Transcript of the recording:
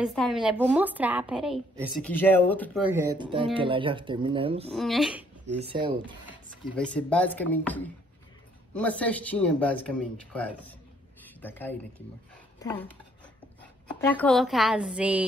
Esse timelapse, vou mostrar, peraí. Esse aqui já é outro projeto, tá? Que lá já terminamos. Esse é outro. Esse aqui vai ser basicamente uma cestinha, basicamente, quase. Tá caindo aqui, mano. Tá. Pra colocar azeite.